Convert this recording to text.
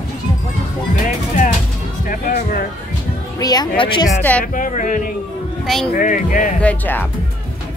Big step. Step over. Ria, watch your step. Step over, honey. Thank Very good. Good job.